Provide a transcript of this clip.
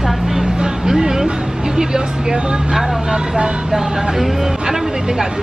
Mm-hmm. You keep yours together? I don't know because I don't know how to use it. I don't really think I do.